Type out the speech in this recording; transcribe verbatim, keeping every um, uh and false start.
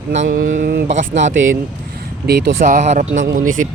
Ng bakas natin dito sa harap ng munisipyo.